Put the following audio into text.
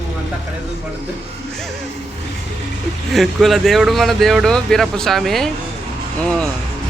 అంతా అక్కడే చూపడుద్ది. కుల దేవుడు మన దేవుడు బీరప్ప స్వామి.